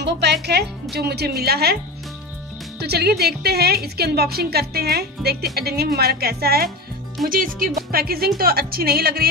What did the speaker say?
Pack है जो मुझे मिला है। तो चलिए देखते हैं, इसकी अनबॉक्सिंग करते हैं, देखते हैं एडेनियम हमारा कैसा है। मुझे इसकी पैकेजिंग तो अच्छी नहीं लग रही है।